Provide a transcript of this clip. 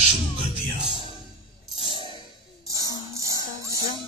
शुरू कर दिया।